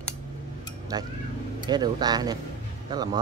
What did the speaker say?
Đây, cái đủ ta anh em, rất là mới.